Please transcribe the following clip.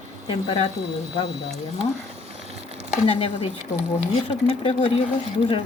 Температуру збавляємо. І на невеличкому вогні, щоб не пригоріло, дуже.